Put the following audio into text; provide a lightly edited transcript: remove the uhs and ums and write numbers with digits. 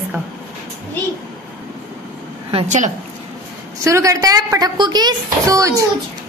हाँ चलो शुरू करते हैं पठक्कू की सूझ।